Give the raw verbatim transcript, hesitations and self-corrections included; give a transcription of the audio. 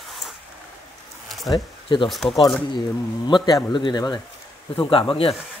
Đấy, chết rồi, có con nó bị mất tem ở lưng như này bác này. Tôi thông cảm bác nhá.